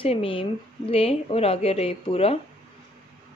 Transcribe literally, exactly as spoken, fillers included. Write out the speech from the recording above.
से मीम लें और आगे रे पूरा।